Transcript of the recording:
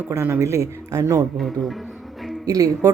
ಕೂಡ ನಾವಿಲ್ಲಿ ನೋಡಬಹುದು. ಇಲ್ಲಿ.